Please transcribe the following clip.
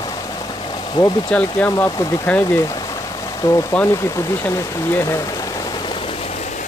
वो भी चल के हम आपको दिखाएंगे। तो पानी की पोजीशन इसकी ये है।